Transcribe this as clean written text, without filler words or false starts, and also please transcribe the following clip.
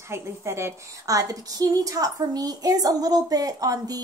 Tightly fitted. The bikini top for me is a little bit on the